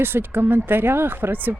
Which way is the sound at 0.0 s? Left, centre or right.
Right.